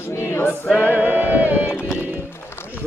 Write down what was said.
Оселі.